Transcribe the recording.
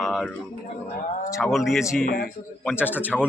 আর ছাগল দিয়েছি, 50টা ছাগল।